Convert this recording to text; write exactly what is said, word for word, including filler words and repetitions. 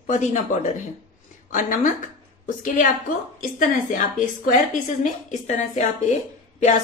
पुदीना पाउडर है और नमक। उसके लिए आपको इस तरह से आप ये स्क्वायर पीसेस में इस तरह से आप ये प्याज।